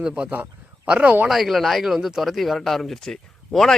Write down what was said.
பார்த்தான். வர்ற ஓநாய்களை நாய்கள் வந்து துரத்தி விரட்ட ஆரம்பிச்சிருச்சு. ஓநாய்.